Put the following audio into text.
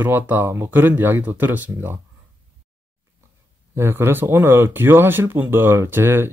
들어왔다, 뭐 그런 이야기도 들었습니다. 예, 그래서 오늘 귀화하실 분들 제